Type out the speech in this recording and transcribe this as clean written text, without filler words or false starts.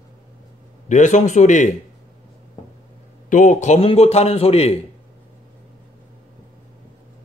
뇌성 소리, 또 거문고 타는 소리.